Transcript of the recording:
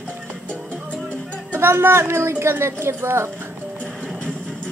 But I'm not really gonna give up.